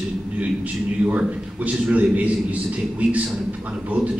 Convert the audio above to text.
To New York, which is really amazing. It used to take weeks on a boat to